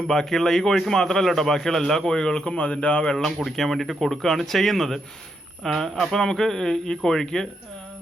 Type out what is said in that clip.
ബാക്കിയുള്ള ഈ കോഴിക്ക് മാത്രമല്ല കേട്ടോ, ബാക്കിയുള്ള എല്ലാ കോഴികൾക്കും അതിന്റെ ആ വെള്ളം കുടിക്കാൻ വേണ്ടിയിട്ട് കൊടുക്കുകയാണ് ചെയ്യുന്നത്. അപ്പോൾ നമുക്ക് ഈ കോഴിക്ക്